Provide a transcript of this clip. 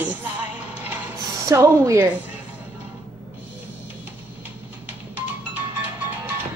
So weird.